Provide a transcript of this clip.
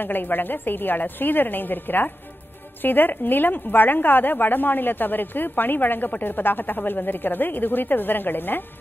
வழங்க செய்தியாளர் ஸ்ரீதர் இணைந்திருக்கிறார். ஸ்ரீதர், நிலம் வழங்காத வடமாநிலத்தவருக்கு பணி வழங்கப்பட்டிருப்பதாக தகவல் வந்திருக்கிறது. இது குறித்த விவரங்கள் என்ன?